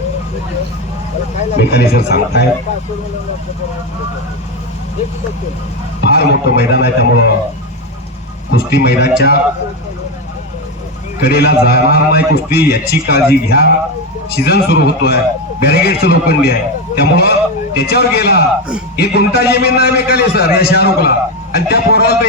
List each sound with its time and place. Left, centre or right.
1.7 s a man's voice: left
6.0 s a man's voice: left
8.4 s a man's voice: left
11.2 s a man's voice: left